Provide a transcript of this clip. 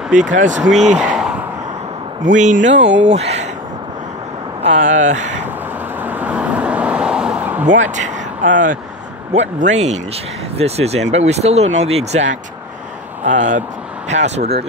Because we know what range this is in, but we still don't know the exact password, or at